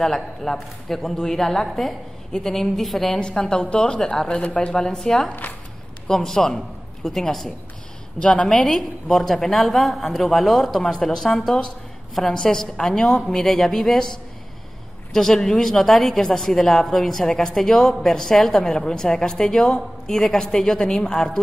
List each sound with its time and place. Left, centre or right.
0.4 s a woman's voice: centre
3.2 s a woman's voice: left; by 7.5 s centre
8.2 s a woman's voice: left
8.6 s a woman's voice: centre
15.1 s a woman's voice: centre